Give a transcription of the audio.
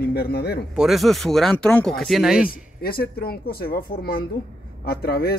Invernadero. Por eso es su gran tronco que tiene ahí. Ese tronco se va formando a través.